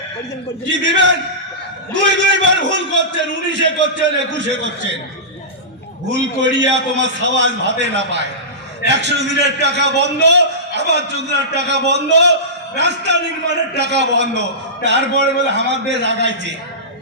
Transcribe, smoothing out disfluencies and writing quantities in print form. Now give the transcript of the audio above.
কি দিবেন? দুই দুইবার ভুল করছেন, 19-এ করছেন, 21-এ করছেন। ভুল করিয়া তোমার সওয়াজ ভাতে না পায়। 100 দিনের টাকা বন্ধ, আবাস যোজনার টাকা বন্ধ, রাস্তা নির্মাণের টাকা বন্ধ, তারপরে বলে আমার দেশ আগাইছে।